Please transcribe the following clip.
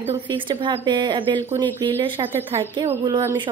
একদম ফিক্সড ভাবে বেলকুনি গ্রিলের সাথে থাকে, ওগুলো আমি।